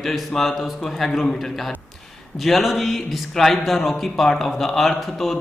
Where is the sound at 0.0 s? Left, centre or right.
Centre.